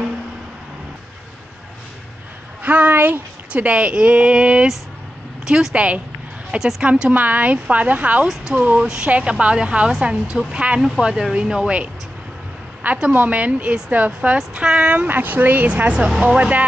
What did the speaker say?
Hi, today is Tuesday. I just come to my father's house to check about the house and to plan for the renovate. At the moment, it's the first time. Actually, it has over there.